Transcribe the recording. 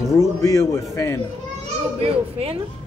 Root beer with Fanta. Root beer with Fanta?